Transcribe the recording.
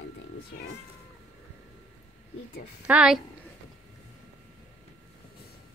Things here. Need to Hi.